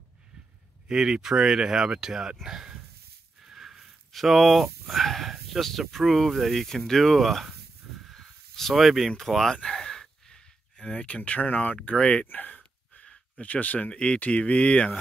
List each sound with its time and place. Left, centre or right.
0.8 s speech: centre
8.1 s snake: centre
9.1 s speech: centre